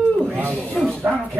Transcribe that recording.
Jesus, I don't care.